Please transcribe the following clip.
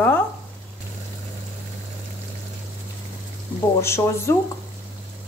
Borsozzuk.